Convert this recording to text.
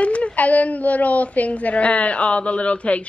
And then little things that are... And all the little tags.